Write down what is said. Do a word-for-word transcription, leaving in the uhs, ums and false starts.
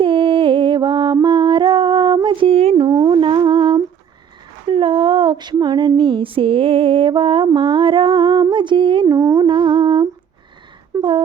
સેવામાં રામજીનું નામ, લક્ષ્મણની સેવામાં રામજીનું નામ.